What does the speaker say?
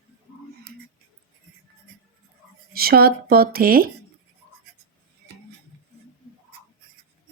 সৎ পথে।